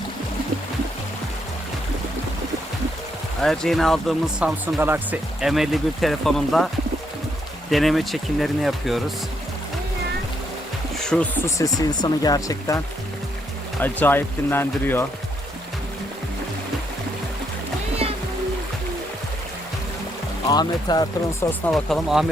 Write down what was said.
Ayrıca yeni aldığımız Samsung Galaxy M51 telefonunda deneme çekimlerini yapıyoruz. Şu su sesi insanı gerçekten acayip dinlendiriyor. Ahmet Ertuğrul'un sosuna bakalım. Ahmet.